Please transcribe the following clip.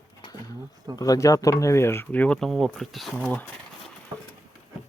Ага, стоп. Радіатор не вижу, його там во притиснуло.